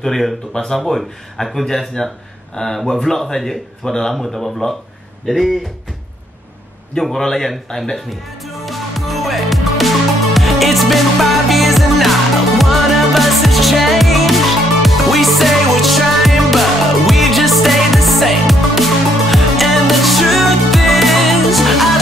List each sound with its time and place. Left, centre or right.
0.0 s speech: centre
0.7 s speech: centre
7.0 s speech: centre
8.6 s music: centre